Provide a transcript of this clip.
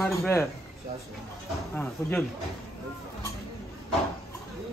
Ari beer. Ah, ko jelu?